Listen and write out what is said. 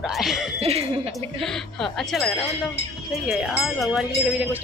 हाँ अच्छा लग रहा है, मतलब सही है यार, भगवान के लिए कभी ना कुछ।